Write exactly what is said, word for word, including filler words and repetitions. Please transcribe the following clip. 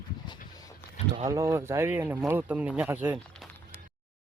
તો હાલો જાવી અને મળું તમને ત્યાં જઈને.